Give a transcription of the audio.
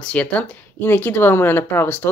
Цвета и накидываем ее на правый столбик.